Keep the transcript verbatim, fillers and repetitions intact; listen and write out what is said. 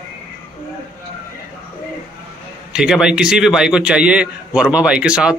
ठीक है भाई, किसी भी भाई को चाहिए वर्मा भाई के साथ।